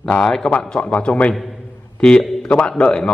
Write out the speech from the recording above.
Đấy, các bạn chọn vào cho mình. Thì các bạn đợi nó.